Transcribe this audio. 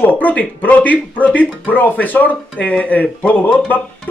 Pro tip, pro tip, pro tip, profesor.